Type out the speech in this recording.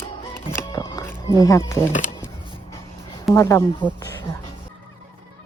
Ito, ni Hakel. Malambot siya.